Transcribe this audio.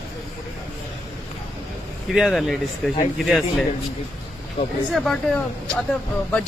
कितें जालें डिस्कशन, कितें आसलें? It's about आता.